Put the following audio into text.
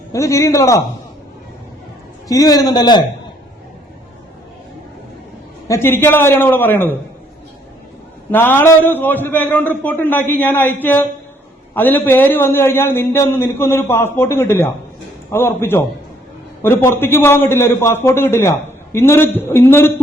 നിങ്ങൾക്ക് ചിരിയുണ്ടല്ലോടാ, ചിരി വരുന്നുണ്ടല്ലേ? ഞാൻ ചിരിക്കാനുള്ള കാര്യമാണ് ഇവിടെ പറയണത്. നാളെ ഒരു social background report ഉണ്ടാക്കി ഞാൻ അയച്ച് അതിൽ പേര് വന്നു കഴിഞ്ഞാൽ നിനക്കൊന്നൊരു പാസ്പോർട്ടും കിട്ടില്ല, അത് ഉറപ്പിച്ചോ. ഒരു പുറത്തേക്ക് പോകാൻ കിട്ടില്ല, ഒരു പാസ്പോർട്ട് കിട്ടില്ല. ഇന്നൊരു.